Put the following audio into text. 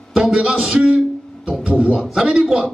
Tombera sur ton pouvoir. Ça veut dire quoi?